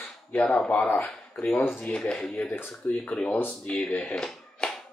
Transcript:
11, 12 crayons दिए गए हैं। ये देख सकते हो, ये क्रेयॉन्स दिए गए हैं।